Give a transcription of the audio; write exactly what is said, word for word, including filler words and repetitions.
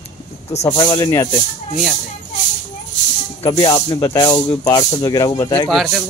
तो सफाई वाले नहीं आते? नहीं आते। कभी आपने बताया होगा पार्षद वगैरह को बताया? पार्षद।